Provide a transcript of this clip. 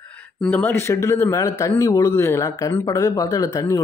இந்த மாதிரி ஷெட்டுலேருந்து மேலே தண்ணி ஒழுகுது. நான் கண் படவே பார்த்தா இல்லை தண்ணி.